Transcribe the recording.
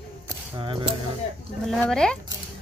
ଭଲ ଭାବରେ।